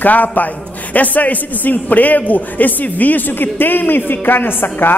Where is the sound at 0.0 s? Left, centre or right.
Left.